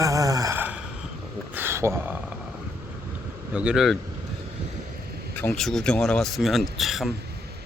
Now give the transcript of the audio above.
와, 여기를 경치 구경하러 왔으면 참.